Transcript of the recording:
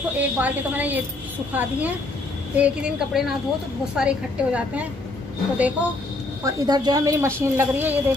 तो एक बार के तो मैंने ये सुखा दिए हैं, एक ही दिन कपड़े ना धो तो बहुत सारे इकट्ठे हो जाते हैं। तो देखो, और इधर जो है मेरी मशीन लग रही है, ये देखो।